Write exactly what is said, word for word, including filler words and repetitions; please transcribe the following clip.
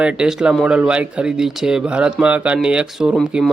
Tesla model Y ખરીદી છે. ભારતમાં આ કારની એક્સ શોરૂમ કિંમત.